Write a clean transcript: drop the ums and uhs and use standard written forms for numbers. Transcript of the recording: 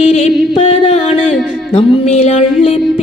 ഇരിപ്പതാണ് നമ്മിലള്ളി.